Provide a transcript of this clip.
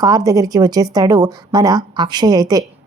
Car దగ్గరికి వచ్చేస్తాడు మన అక్షయ్ అయితే.